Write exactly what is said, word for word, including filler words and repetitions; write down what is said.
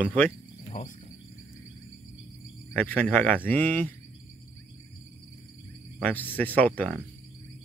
Não foi? Enrosca. Vai puxando devagarzinho. Vai se soltando.